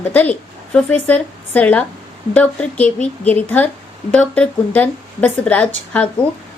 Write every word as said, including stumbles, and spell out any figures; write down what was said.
ಸಂದರ್ಭದಲ್ಲಿ professor Sarala, doctor K V Giridhar, doctor Kundan Basavaraj ಹಾಗೂ.